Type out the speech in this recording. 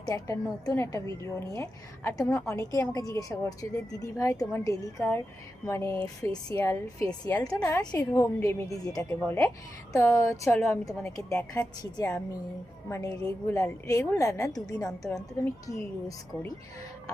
একটা নতুন একটা ভিডিও নিয়ে। আর তোমরা অনেকেই আমাকে জিজ্ঞাসা করছো যে দিদিভাই তোমার ডেলিকার মানে ফেসিয়াল তো না, সে হোম রেমেডি যেটাকে বলে। তো চলো আমি তোমাদেরকে দেখাচ্ছি যে আমি মানে রেগুলার না, দুদিন অন্তর অন্তর আমি কী ইউজ করি।